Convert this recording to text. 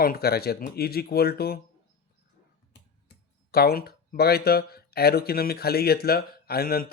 Count करायचे आहेत. मग is equal to count. बघा, इथं ॲरो कीनं मी खाली घेतलं आणि नंतर.